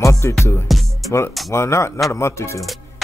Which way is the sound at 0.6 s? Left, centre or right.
Centre.